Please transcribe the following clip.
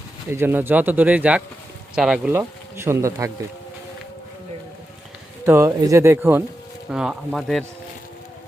এই জন্য যত দূরেই যাক চারাগুলো সুন্দর থাকবে। তো এই যে দেখুন, আমাদের।